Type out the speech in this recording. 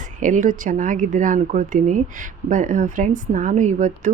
ಎಲ್ಲರೂ ಚೆನ್ನಾಗಿದ್ದೀರಾ ಅಂದ್ಕೊಳ್ತೀನಿ. ಫ್ರೆಂಡ್ಸ್, ನಾನು ಇವತ್ತು.